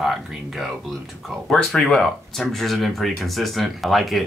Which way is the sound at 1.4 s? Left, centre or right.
Centre.